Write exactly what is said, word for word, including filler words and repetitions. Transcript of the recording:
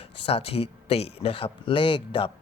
สถิตินะครับเลขดับ